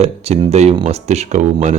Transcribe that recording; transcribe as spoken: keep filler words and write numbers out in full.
ചിന്തയും മസ്തിഷ്കവും.